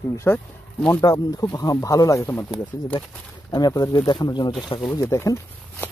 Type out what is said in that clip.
বিষয়, মনটা খুব ভালো লাগে তোমার কাছে। যে দেখ, আমি আপনাদেরকে দেখানোর জন্য চেষ্টা করবো যে দেখেন।